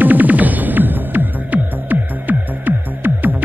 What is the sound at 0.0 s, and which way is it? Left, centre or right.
Music, right.